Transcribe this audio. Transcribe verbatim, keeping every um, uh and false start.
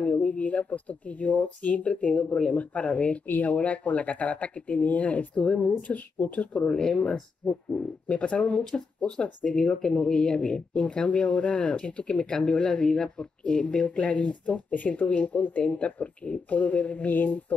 Cambió mi vida, puesto que yo siempre he tenido problemas para ver y ahora con la catarata que tenía estuve muchos, muchos problemas. Me pasaron muchas cosas debido a que no veía bien. En cambio ahora siento que me cambió la vida porque veo clarito, me siento bien contenta porque puedo ver bien todo.